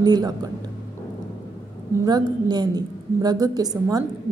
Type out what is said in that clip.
नीलाकंठ। मृग नैनी, मृग के समान।